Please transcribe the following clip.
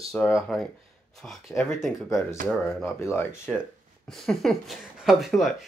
So I think, fuck, everything could go to zero and I'd be like, shit. I'd be like,